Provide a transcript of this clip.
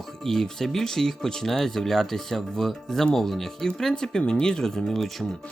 І все більше їх починає з'являтися в замовленнях. І в принципі мені зрозуміло чому.